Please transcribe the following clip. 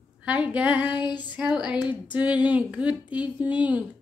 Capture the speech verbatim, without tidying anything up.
Hi guys, how are you doing? Good evening.